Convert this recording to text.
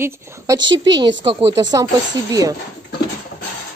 Отщепенец какой-то сам по себе.